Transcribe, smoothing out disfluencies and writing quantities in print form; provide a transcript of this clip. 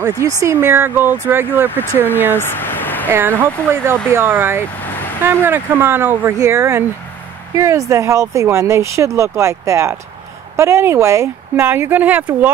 With you see marigolds, regular petunias, and hopefully they'll be all right. I'm going to come on over here, and here is the healthy one. They should look like that. But anyway, now you're going to have to walk.